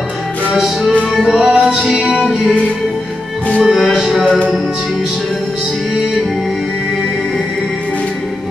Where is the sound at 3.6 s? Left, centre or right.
Centre.